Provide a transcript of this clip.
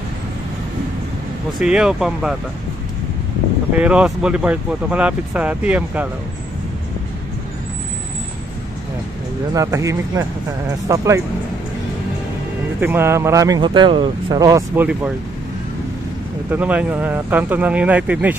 Museo Pambata. Sa may Roxas Boulevard po ito, malapit sa TM Kalaw. Yan, medyo natahimik na. Stoplight. Dito yung mga maraming hotel sa Roxas Boulevard. Ito naman yung kanto ng United Nations.